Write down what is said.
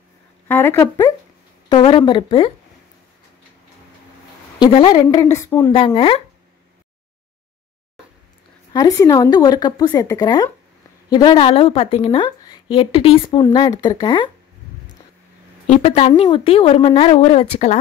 அரை கப்பு துவரம்பருப்பு. இதெல்லாம் ரெண்டு ரெண்டு ஸ்பூன் தாங்க. அரிசி நான் வந்து 1 கப்பு சேர்த்துக்கிறேன். இதோட அளவு பார்த்தீங்கன்னா 8 டீஸ்பூன் தான் எடுத்திருக்கேன். இப்போ தண்ணி ஊற்றி 1 மணி நேரம் ஊற வச்சுக்கலாம்.